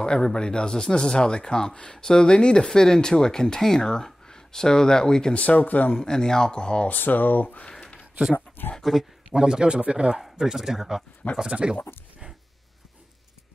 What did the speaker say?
Everybody does this, and this is how they come. So they need to fit into a container so that we can soak them in the alcohol. So just gonna quickly wind all these together so they'll fit. I got a very expensive container here. Might cost cents, maybe a little more.